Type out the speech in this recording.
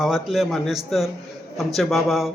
गांवांतले मानेस्तर आमचे बाबा.